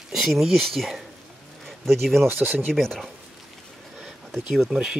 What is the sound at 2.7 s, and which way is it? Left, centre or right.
Speech, centre.